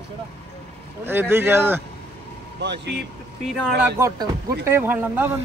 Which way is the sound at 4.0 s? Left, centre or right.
Centre.